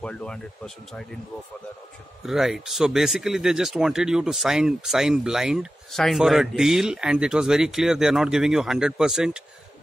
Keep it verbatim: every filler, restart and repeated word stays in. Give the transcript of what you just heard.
Equal to hundred percent. So I didn't go for that option. Right. So basically, they just wanted you to sign sign blind for Sign blind, a deal, and it was very clear they are not giving you hundred percent.